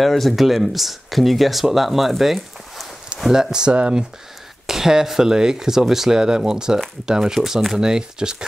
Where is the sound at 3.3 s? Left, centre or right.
Centre.